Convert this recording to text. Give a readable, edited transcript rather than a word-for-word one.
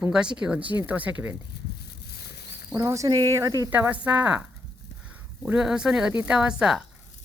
분가시키고 지금 또 새끼 밴데. 우리 호순이 어디 있다 왔어? 우리 호순이 어디 있다 왔어?